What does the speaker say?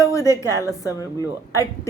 ఉదయకాల సమయంలో అట్టి.